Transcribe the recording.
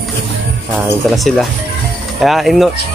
Ito na sila. Kaya,